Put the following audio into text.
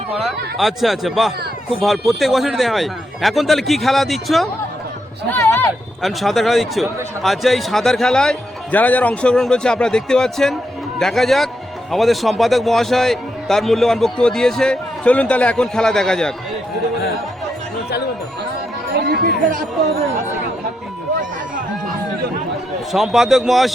আচ্ছা আচ্ছা, বাহ, খুব ভালো। প্রত্যেক বছর দেওয়া হয়। এখন তাহলে কি খেলা দিচ্ছ? এখন সাঁতার খেলা দিচ্ছ। আচ্ছা, এই সাঁতার খেলায় যারা যারা অংশগ্রহণ করেছে আপনারা দেখতে পাচ্ছেন। দেখা যাক, আমাদের সম্পাদক মহাশয় তার মূল্যবান বক্তব্য দিয়েছে। চলুন তাহলে এখন খেলা দেখা যাক। সম্পাদক মহাশয়।